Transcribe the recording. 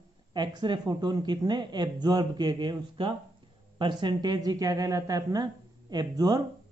X ray photon कितने absorb किए गए, उसका परसेंटेज ही क्या कहलाता है अपना एब्जॉर्ब।